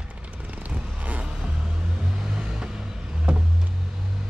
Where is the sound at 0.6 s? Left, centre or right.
Right.